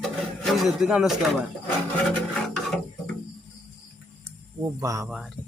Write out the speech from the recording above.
কি হইছে, তুই কান্দাস কে আবার? ও বাবা রে।